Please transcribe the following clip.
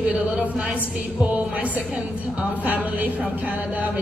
With a lot of nice people, my second family from Canada.